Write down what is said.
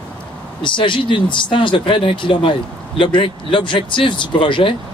Il s'agit d'une distance de près d'1 kilomètre. L'objectif du projet